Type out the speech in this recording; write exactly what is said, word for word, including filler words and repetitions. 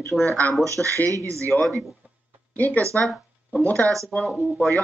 می‌تونه انباشت خیلی زیادی بکنه. این قسمت متاسفانه اروپایی.